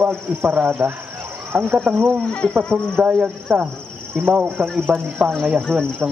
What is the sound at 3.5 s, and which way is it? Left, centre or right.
Speech, right.